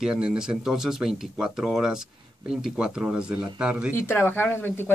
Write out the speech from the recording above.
En ese entonces 24 horas, 24 horas de la tarde. Y trabajaban las 24.